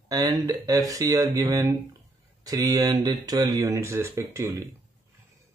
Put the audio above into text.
and FC are given 3 and 12 units respectively.